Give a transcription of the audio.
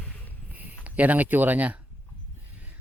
Yan ang itsura niya.